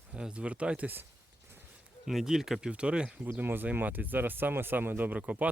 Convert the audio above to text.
Звертайтесь. Неділька, півтори будемо займатися. Зараз саме-саме добре копати.